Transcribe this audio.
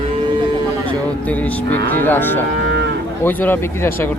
34 বিক্রির আশা। ওই জোড়া বিক্রির আশা।